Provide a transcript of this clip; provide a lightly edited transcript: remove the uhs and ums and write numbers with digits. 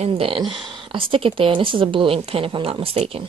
And then I stick it there, and this is a blue ink pen if I'm not mistaken.